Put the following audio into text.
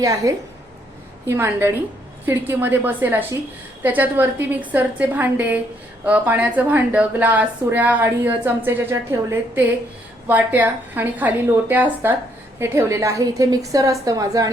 आहे ही मांडणी खिडकीमध्ये बसेल अशी. त्याच्यात वरती मिक्सरचे भांडे, पाण्याचं भांडं, ग्लास, सुऱ्या आणि चमचे ज्याच्यात ठेवले ते, वाट्या आणि खाली लोट्या असतात, हे ठेवलेलं आहे. इथे मिक्सर असतं माझं. आणि